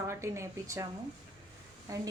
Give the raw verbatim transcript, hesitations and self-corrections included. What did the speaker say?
Satin వేయించాము. And.